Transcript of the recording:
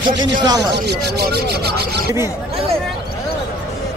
ان شاء الله.